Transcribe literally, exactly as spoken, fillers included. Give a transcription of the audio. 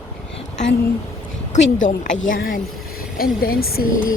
An Queendom, ayan. And then si